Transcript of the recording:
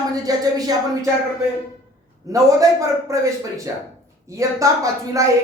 म्हणजे ज्याच्याविषयी आपण विचार करतोय, नवोदय प्रवेश परीक्षा इयत्ता पाचवीला.